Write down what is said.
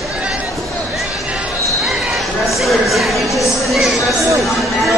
Wrestlers, if you just finished wrestling on mat